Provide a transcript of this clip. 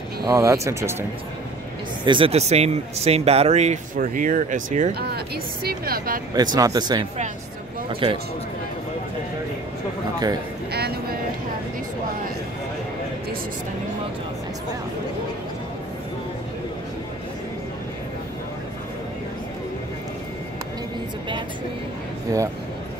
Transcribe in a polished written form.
Oh, that's interesting. Is it the same battery for here as here? It's similar, but it's not the same. Okay. Okay. And we have this one. This is the new model as well. Maybe the battery. Yeah.